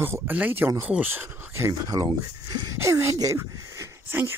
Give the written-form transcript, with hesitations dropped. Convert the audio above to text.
A lady on a horse came along. Oh, hello. Thank you.